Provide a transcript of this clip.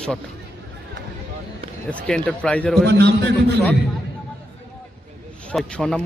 Shot SK এন্টারপ্রাইজের হয়ে। তোমার নামটা একটু বলবে? 6 নম্বর।